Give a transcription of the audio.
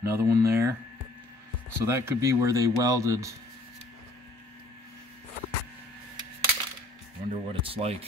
Another one there. So that could be where they welded. Wonder what it's like.